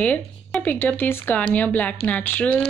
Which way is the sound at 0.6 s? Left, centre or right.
Left.